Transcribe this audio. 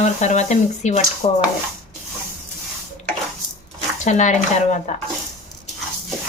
Hour తర్వాత mixie పట్టుకోవాలి చల్లారిన తర్వాత.